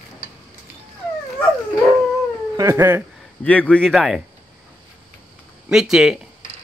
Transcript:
Diego kita eh. Michi.